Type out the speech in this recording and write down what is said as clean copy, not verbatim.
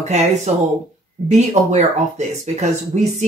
Okay, so be aware of this because we see.